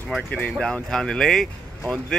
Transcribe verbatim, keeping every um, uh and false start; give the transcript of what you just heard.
Market in downtown L A on this.